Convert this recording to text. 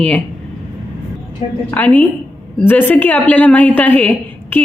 आहे. आणि जसं की आपल्याला माहीत आहे की.